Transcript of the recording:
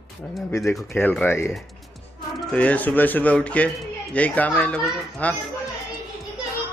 अभी देखो खेल रहा है ये। तो ये सुबह सुबह उठ के यही काम है इन लोगों को। हाँ।